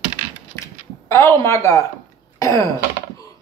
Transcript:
Oh my God.